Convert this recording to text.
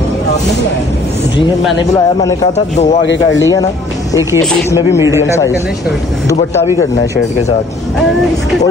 जी मैंने बुलाया, मैंने कहा था दो आगे कर लिया ना, एक ये भी, इसमें भी मीडियम साइज, दुपट्टा भी करना है शर्ट के साथ। और।